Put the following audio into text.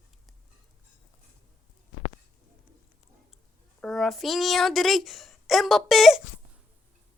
Rafinha direkt Mbappe.